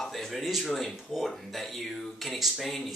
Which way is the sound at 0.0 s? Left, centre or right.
Centre.